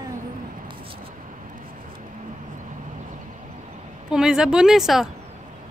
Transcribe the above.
Pour mes abonnés, ça.